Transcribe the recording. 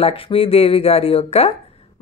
లక్ష్మీదేవి గారి యొక్క.